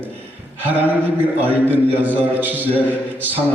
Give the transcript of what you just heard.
Herhangi bir aydın, yazar, çizer, sanatçı.